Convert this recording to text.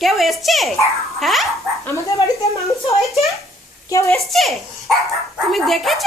কেউ এসছে? হ্যাঁ, আমাদের বাড়িতে মাংস হয়েছে, কেউ এসছে? তুমি দেখেছো?